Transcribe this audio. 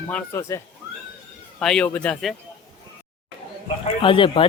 માણસો છે, ભાઈઓ બધા છે. આજે.